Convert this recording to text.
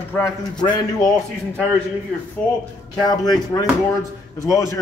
Practically brand new all-season tires. You're gonna get your full cab length running boards, as well as your